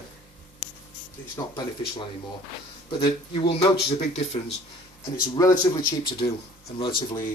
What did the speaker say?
It's not beneficial anymore. But you will notice a big difference, and it's relatively cheap to do and relatively